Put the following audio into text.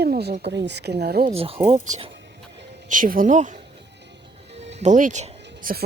За український народ, за хлопців? Чи воно болить за